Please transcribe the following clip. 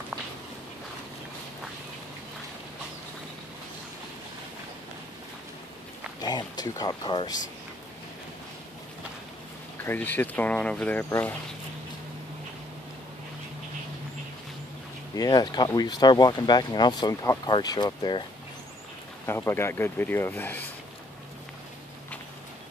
Damn, two cop cars. Crazy shit's going on over there, bro. Yeah, we start walking back and all of a sudden cop cars show up there. I hope I got good video of this.